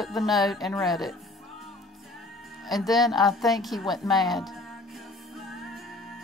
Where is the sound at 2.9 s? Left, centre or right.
Centre.